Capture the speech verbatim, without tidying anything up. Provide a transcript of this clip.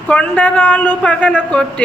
కొండరాళ్ళు పగలకొట్టి.